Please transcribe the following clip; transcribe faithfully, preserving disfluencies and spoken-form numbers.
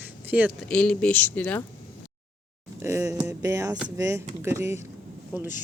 Fiyatı elli beş lira. Ee, beyaz ve gri oluş.